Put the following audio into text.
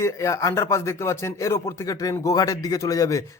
Underpass দেখতে পাচ্ছেন, এর ওপর থেকে ট্রেন গোঘাটের দিকে চলে যাবে।